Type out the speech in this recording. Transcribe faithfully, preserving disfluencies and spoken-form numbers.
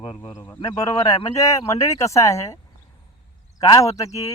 बरोबर, नाही, बरोबर आहे. म्हणजे मंडळी, कसं आहे, काय होतं की.